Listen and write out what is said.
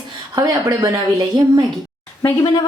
હવે આપણે બનાવી લઈએ મેગી. મેગી બનાવવા.